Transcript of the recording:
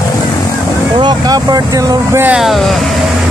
Purok Upper Tilubel.